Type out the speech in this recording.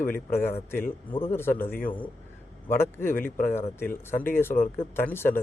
வெளிப்பிரகாரத்தில் முருகர் சன்னதியும், வடக்கு வெளிப்பிரகாரத்தில் சண்டிகேஸ்வரருக்கு தனி சன்னதி.